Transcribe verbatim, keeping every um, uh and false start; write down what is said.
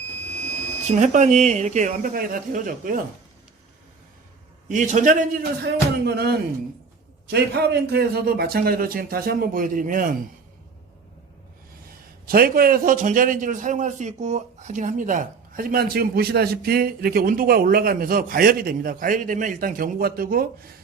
지금 햇반이 이렇게 완벽하게 다 되어졌고요. 이 전자레인지를 사용하는 거는 저희 파워뱅크에서도 마찬가지로 지금 다시 한번 보여드리면 저희 거에서 전자레인지를 사용할 수 있고 하긴 합니다. 하지만 지금 보시다시피 이렇게 온도가 올라가면서 과열이 됩니다. 과열이 되면 일단 경고가 뜨고.